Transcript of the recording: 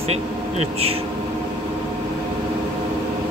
3.